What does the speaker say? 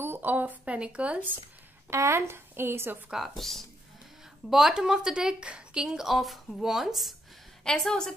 Two of Pentacles and Ace of Cups. Bottom of the deck, King of Wands. ऐसा हो सकता।